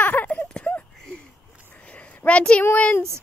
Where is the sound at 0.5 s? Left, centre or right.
Left.